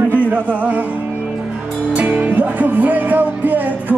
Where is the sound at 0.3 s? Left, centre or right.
Right.